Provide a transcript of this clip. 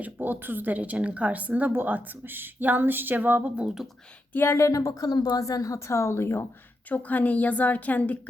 Bu 30 derecenin karşısında bu 60. Yanlış cevabı bulduk. Diğerlerine bakalım, bazen hata oluyor. Çok hani yazarken dikkat.